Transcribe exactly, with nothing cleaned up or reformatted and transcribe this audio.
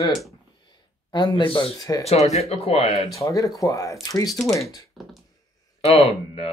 It. And they both hit. Target acquired. Target acquired. Threes to wound. Oh no.